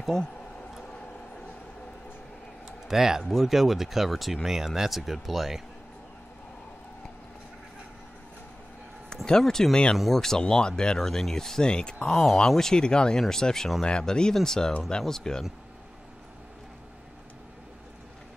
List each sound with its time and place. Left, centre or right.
0.0 s speech: centre
2.9 s speech: centre
9.1 s a sound: centre
9.4 s speech: centre
9.9 s speech: centre
10.4 s speech: centre